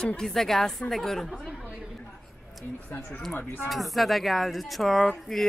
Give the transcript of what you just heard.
Şimdi pizza gelsin de görün. Benim iki tane çocuğum var. Birisi Pizza da geldi. Çok iyi.